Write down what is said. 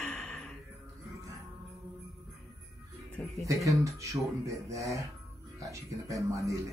Thickened, shortened bit there. Actually going to bend my knee.